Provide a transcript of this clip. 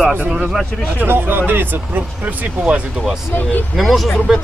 То вже значить рішили. Ну, дивіться, при всій повазі до вас. Не можу зробити.